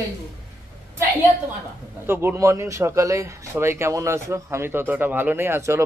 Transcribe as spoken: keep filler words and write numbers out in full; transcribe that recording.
তো good morning সকালে, সবাই কেমন আছো? আমি ততটা ভালো নেই। আর চলো।